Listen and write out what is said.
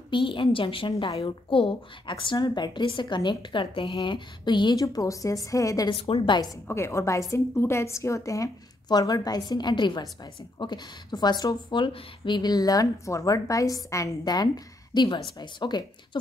PN junction diode को external battery से connect करते हैं तो ये जो प्रोसेस है that is called biasing. Okay, और biasing two types के होते हैं, forward biasing and reverse biasing. Okay, so first of all we will learn forward bias and then reverse bias. Okay, so